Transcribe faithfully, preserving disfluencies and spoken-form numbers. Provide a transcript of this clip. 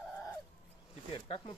Теперь, как мы